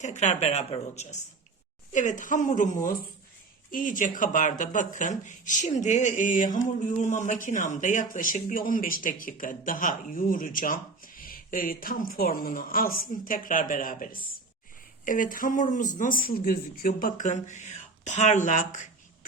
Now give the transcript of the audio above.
Tekrar beraber olacağız. Evet, hamurumuz iyice kabardı. Bakın şimdi hamur yoğurma makinamda yaklaşık bir 15 dakika daha yoğuracağım. Tam formunu alsın, tekrar beraberiz. Evet, hamurumuz nasıl gözüküyor? Bakın, parlak,